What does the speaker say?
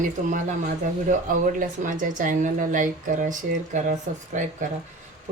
आणि तुम्हाला माझा व्हिडिओ आवडल्यास माझ्या चॅनलला लाईक करा, शेअर करा, सबस्क्राईब करा.